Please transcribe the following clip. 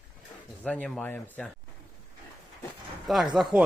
Занимаемся. Так, заход.